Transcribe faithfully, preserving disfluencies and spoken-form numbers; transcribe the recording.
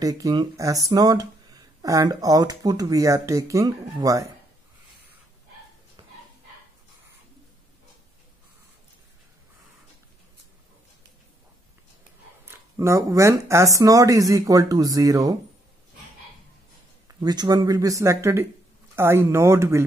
Taking S naught and output we are taking Y. Now when S naught is equal to zero, which one will be selected? I naught will